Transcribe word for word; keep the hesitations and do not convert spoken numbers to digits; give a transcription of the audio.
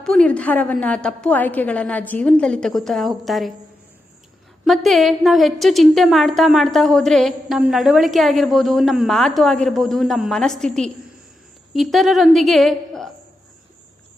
ತಪ್ಪು ನಿರ್ಧಾರವನ್ನು, ತಪ್ಪು ಆಯ್ಕೆಗಳನ್ನು ಜೀವನದಲ್ಲಿ ತಗೋತಾ ಹೋಗ್ತಾರೆ. ಮತ್ತು ನಾವು ಹೆಚ್ಚು ಚಿಂತೆ ಮಾಡ್ತಾ ಮಾಡ್ತಾ ಹೋದರೆ ನಮ್ಮ ನಡವಳಿಕೆ ಆಗಿರ್ಬೋದು, ನಮ್ಮ ಮಾತು ಆಗಿರ್ಬೋದು, ನಮ್ಮ ಮನಸ್ಥಿತಿ ಇತರರೊಂದಿಗೆ.